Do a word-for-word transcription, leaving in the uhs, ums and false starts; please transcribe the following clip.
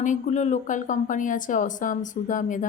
অনেকগুলো local company আছে, awesome, সুধা, মেধা।